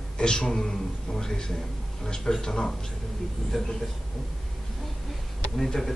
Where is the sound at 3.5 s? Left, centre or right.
Centre.